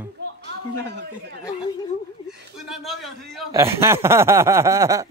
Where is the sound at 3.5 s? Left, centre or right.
Centre.